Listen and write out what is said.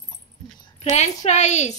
French fries.